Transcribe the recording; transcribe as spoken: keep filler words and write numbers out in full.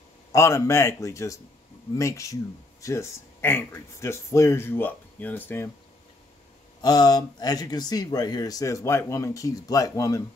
Automatically just makes you just angry, just flares you up. You understand? Um, as you can see right here, it says white woman keeps black woman.